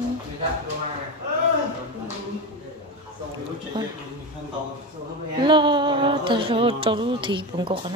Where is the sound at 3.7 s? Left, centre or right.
Centre.